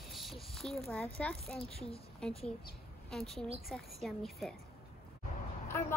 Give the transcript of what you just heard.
She loves us and she makes us yummy food. Our